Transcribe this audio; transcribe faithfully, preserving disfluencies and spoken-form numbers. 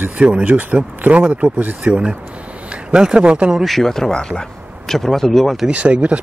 Posizione, giusto? Trova la tua posizione. L'altra volta non riusciva a trovarla. Ci ho provato due volte di seguito.